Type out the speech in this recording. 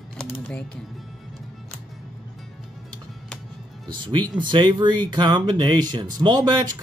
And the bacon. The sweet and savory combination. Small batch